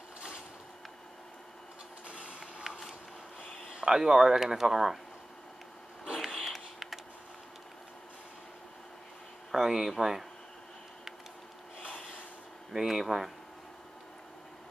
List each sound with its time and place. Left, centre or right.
2.0 s printer: right
2.4 s a sound: right
3.8 s speech: centre
6.1 s a sound: centre
9.5 s speech: centre
12.7 s speech: centre